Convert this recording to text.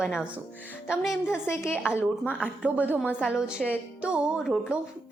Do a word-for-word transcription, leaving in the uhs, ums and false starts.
બનાવશું. તમને એમ થશે કે આ લોટમાં આટલો બધો મસાલો છે તો રોટલો